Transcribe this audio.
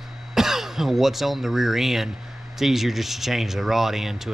What's on the rear end, it's easier just to change the rod end to